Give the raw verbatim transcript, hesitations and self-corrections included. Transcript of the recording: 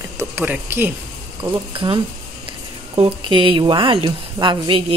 Eu tô por aqui colocando, coloquei o alho, lavei.